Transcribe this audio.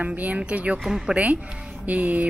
También que yo compré y